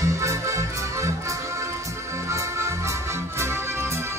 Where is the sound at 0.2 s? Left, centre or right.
Right.